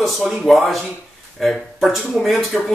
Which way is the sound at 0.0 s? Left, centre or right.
Centre.